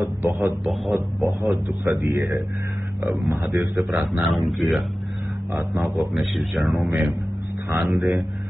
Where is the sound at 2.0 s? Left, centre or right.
Right.